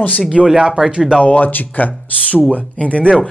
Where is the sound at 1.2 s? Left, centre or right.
Left.